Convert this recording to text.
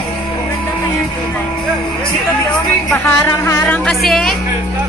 Paharang-harang kasi.